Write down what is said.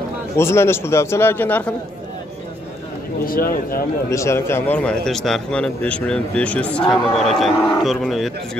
O'zinglar nechi pul deyapsizlar aka narxini? 5,5 kam bor. 5,5 kam bormi? Aytilish narxi mana 5 million 500 kami bor ekan. 4 million 700 ga.